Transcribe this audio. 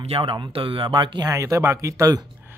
Dao động từ 3,2 kg tới 3,4 kg.